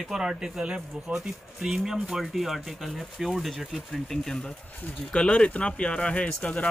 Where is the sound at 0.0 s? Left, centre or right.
Centre.